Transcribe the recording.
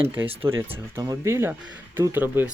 Історія цього автомобіля. Тут робився.